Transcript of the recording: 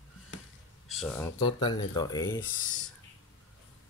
So, ang total nito is